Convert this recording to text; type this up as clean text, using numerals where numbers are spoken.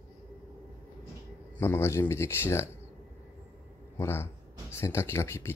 ママが準備でき次第。ほら、洗濯機がピッピ。